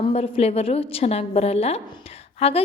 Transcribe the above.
Sambar flavour ಚೆನ್ನಾಗಿ ಬರಲ್ಲ. ಹಾಗಾಗಿ.